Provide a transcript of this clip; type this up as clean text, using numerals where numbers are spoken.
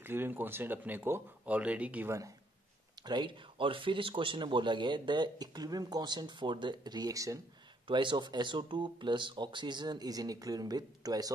Equilibrium constant अपने को already given है, राइट। और फिर इस क्वेश्चन में बोला गया है the equilibrium constant for the reaction twice of SO2 plus oxygen is in equilibrium with twice।